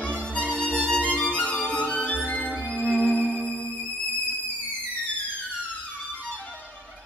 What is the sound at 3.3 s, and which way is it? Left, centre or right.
Music, left.